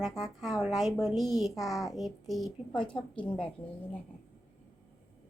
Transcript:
นะคะ ข้าวไรซ์เบอร์รี่ค่ะ FC พี่พลอยชอบกินแบบนี้นะคะ